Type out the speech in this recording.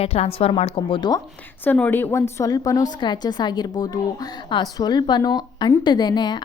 Transfer ಮಾಡ್ಕೊಬೋದು. So ನೋಡಿ, ಒಂದು ಸ್ವಲ್ಪನೂ ಸ್ಕ್ರ್ಯಾಚಸ್ ಆಗಿರ್ಬೋದು, ಸ್ವಲ್ಪನೂ ಅಂಟದೇನೆ.